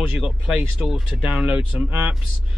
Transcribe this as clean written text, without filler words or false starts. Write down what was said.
You've got Play Store to download some apps.